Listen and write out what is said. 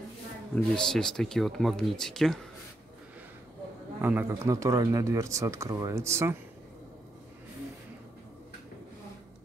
Здесь есть такие вот магнитики. Она как натуральная дверца открывается.